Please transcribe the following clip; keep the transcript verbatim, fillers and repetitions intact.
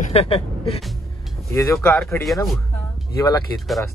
ये जो कार खड़ी है ना वो, हाँ। ये वाला खेत का रास्ता।